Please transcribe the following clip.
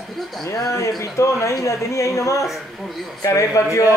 Mirá, el pitón, ahí la tenía ahí nomás. Cara, pateó.